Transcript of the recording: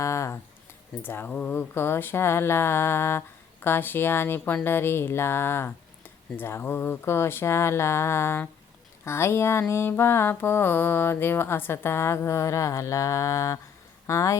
जाऊ कशाला, काशी आणि पंढरीला जाऊ कशाला. आई आणि बाप देव असता घराला. आई.